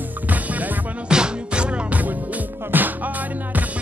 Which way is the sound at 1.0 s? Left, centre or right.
Centre.